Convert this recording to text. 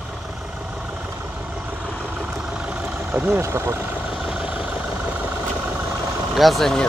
Поднимешь капот? Газа нет.